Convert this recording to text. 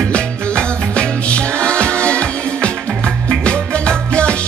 Let the love come shining. Open up your